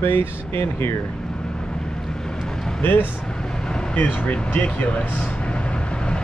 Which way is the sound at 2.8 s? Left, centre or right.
Left.